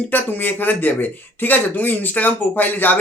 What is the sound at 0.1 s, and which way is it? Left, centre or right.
Speech, left.